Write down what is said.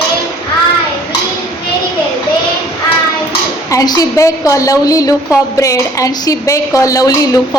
Then I will, very well. Then I will. And she bake a lovely loaf of bread, and she bake a lovely loaf.